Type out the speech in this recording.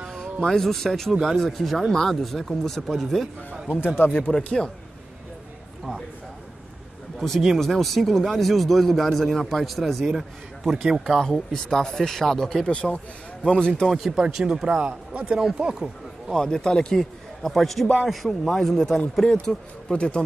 Mas os 7 lugares aqui já armados, né? Como você pode ver. Vamos tentar ver por aqui, ó. Ó. Conseguimos, né? Os 5 lugares e os 2 lugares ali na parte traseira, porque o carro está fechado, ok, pessoal? Vamos então aqui partindo para lateral um pouco. Ó, detalhe aqui na parte de baixo, mais um detalhe em preto, protetor.